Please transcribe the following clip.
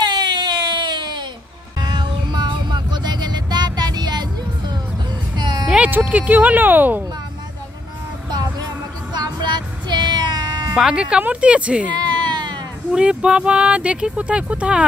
ও মা, ও মা, কোথায় গেলে? তাড়াতাড়ি আসো। এই ছুটকি, কি হলো? মামা, দেখো না, বাঘে আমাকে কামড়াচ্ছে। বাঘে কামড় দিয়েছে? হ্যাঁ। ওরে বাবা, দেখি কোথায় কোথায়।